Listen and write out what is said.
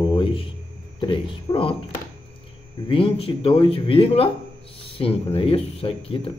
2, 3. Pronto. 22,5, não é isso? Isso aqui tá